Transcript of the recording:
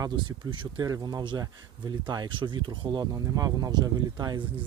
Градусів плюс 4 вона вже вилітає. Якщо вітру холодного нема, вона вже вилітає з гнізда.